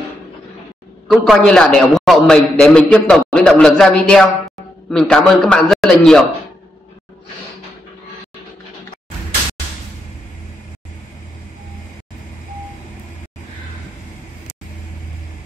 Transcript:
Cũng coi như là để ủng hộ mình, để mình tiếp tục lấy động lực ra video. Mình cảm ơn các bạn rất là nhiều.